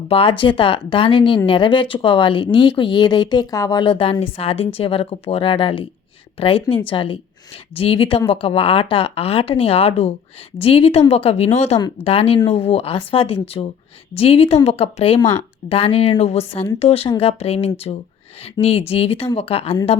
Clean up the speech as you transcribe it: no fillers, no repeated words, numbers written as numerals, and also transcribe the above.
బాధ్యత, దానిని నెరవేర్చుకోవాలి. నీకు ఏదైతే కావాలో దాన్ని సాధించే వరకు పోరాడాలి, ప్రయత్నించాలి. జీవితం ఒక ఆట, ఆటని ఆడు. జీవితం ఒక వినోదం, దానిని నువ్వు ఆస్వాదించు. జీవితం ఒక ప్రేమ, దానిని నువ్వు సంతోషంగా ప్రేమించు. నీ జీవితం ఒక అందం.